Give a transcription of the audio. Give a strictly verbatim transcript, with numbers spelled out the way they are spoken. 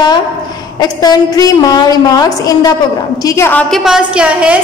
Explanatory remarks in the program. ठीक है, आपके पास क्या है?